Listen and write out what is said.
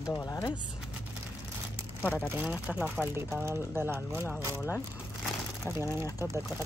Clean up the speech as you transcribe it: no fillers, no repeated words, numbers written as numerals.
Dólares. Por acá tienen esta es la faldita del árbol a dólar. Acá tienen estos decorativos.